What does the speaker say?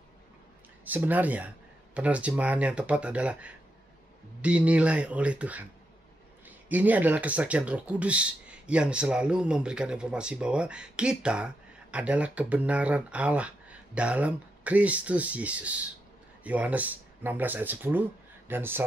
Sebenarnya, penerjemahan yang tepat adalah dinilai oleh Tuhan. Ini adalah kesaksian Roh Kudus yang selalu memberikan informasi bahwa kita adalah kebenaran Allah dalam Kristus Yesus. Yohanes 16 ayat 10 dan 1